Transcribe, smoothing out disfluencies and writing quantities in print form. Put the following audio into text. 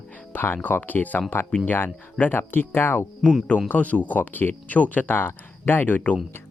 ผ่านขอบเขตสัมผัสวิญญาณระดับที่ 9 มุ่งตรงเข้าสู่ขอบเขตโชคชะตาได้โดยตรง